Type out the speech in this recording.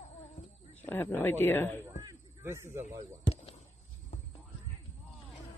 So I have no idea. This is a low one.